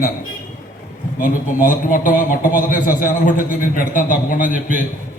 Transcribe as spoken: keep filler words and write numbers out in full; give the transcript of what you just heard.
మరి మొదటి మొట్ట మొట్టమొదటి శ్మశాన వాటిక నేను పెడతాను తప్పకుండా అని చెప్పి.